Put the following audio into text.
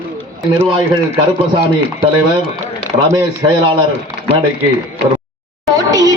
நிர்வாகிகள் கருப்பசாமி தலைவர், ரமேஷ் செயலாளர் மேடைக்கு. போட்டியிட்டு.